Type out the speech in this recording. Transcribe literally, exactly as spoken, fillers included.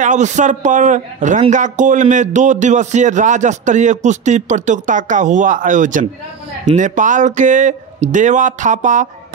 अवसर पर रंगाकोल में दो दिवसीय राज्य स्तरीय कुश्ती प्रतियोगिता का हुआ आयोजन। नेपाल के देवा थापा।